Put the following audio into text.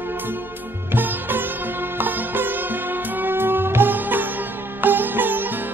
(no speech)